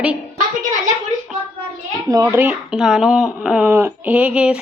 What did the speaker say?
ನೋಡ್ರಿ, ನಾನು ಹೇಗೆ.